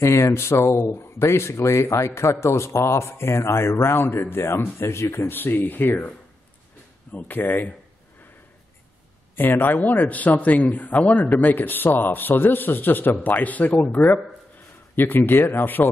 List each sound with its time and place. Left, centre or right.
0.0 s speech: left
9.3 s speech: left